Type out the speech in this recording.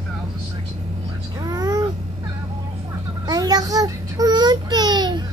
Ang laki kumuti.